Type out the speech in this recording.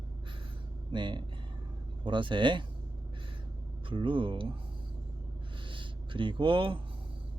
네, 보라색, blue, 그리고.